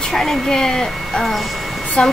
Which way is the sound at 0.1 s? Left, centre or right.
Centre.